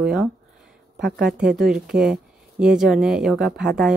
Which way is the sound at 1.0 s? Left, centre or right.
Right.